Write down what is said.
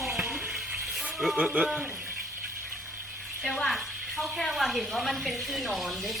แต่ว่าเขาแค่ว่าเห็นว่ามันเป็นคือหนอนเด้